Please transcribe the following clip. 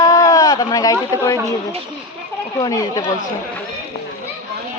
তার মানে গাড়িটাতে করে নিয়ে যাচ্ছে, ওকেও নিয়ে যেতে বলছে।